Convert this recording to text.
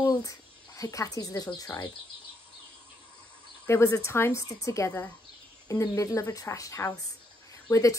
Called Hecate's Little Tribe. There was a time stood together in the middle of a trashed house where the